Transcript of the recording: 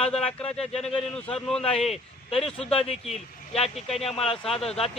2011च्या जनगणनेनुसार नोंद आहे, तरीसुद्धा देखील या ठिकाणी आम्हाला साधं जाती.